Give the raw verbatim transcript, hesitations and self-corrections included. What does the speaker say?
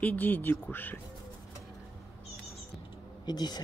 Иди, иди кушай. Иди.